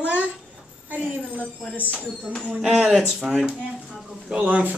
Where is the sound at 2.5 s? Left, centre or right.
Centre.